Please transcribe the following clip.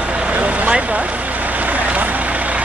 My bus.